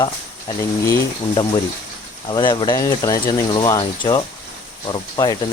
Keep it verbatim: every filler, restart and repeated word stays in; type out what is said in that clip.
അല്ലെങ്കിൽ ഉണ്ടംപൊരി. അപ്പോൾ അത് എവിടെ കിട്ടണമെന്ന് വെച്ചാൽ നിങ്ങൾ വാങ്ങിച്ചോ, ഉറപ്പായിട്ടും.